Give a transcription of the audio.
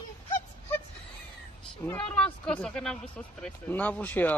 Hați, hați! Și până la urmă am scos-o, că n-am vrut să o stresez. N-a avut și ea.